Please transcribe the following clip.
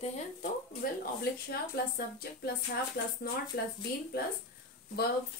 हैं तो will oblique shall plus subject plus have plus not plus been plus verb.